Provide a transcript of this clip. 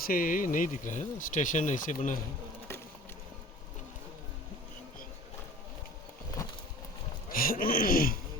से नहीं दिख रहा है, स्टेशन ऐसे बना है।